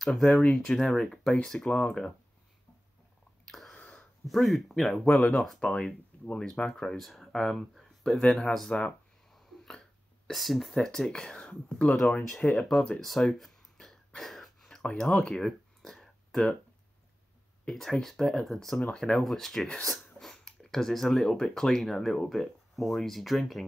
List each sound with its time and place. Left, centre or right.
0.2 s speech: left
0.7 s speech: centre
3.4 s a sound: centre
4.2 s speech: centre
5.6 s speech: centre
13.0 s a sound: centre
14.8 s a sound: centre
17.6 s speech: centre
18.8 s speech: centre